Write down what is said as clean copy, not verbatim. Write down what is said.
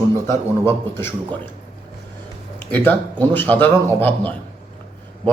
শূন্যতার অনুভব করতে শুরু করে। এটা কোনো সাধারণ অভাব নয়।